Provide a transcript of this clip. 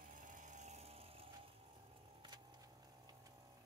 (no speech)